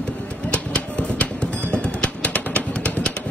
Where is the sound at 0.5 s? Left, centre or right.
Left.